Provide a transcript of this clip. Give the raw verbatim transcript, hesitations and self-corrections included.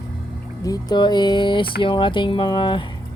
Dito is yung ating mga.